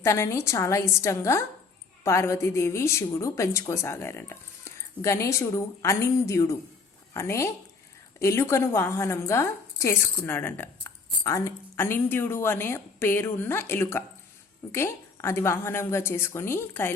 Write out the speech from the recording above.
తనని చాలా ఇష్టంగా పార్వతీదేవి శివుడు పెంచుకోసాగారంట. గణేశుడు అనింద్యుడు అనే ఎలుకను వాహనంగా చేసుకున్నాడంట. అనింద్యుడు అనే పేరు ఉన్న ఎలుక, ఓకే, అది వాహనంగా చేసుకొని.